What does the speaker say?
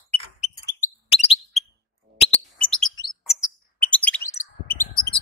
(no speech)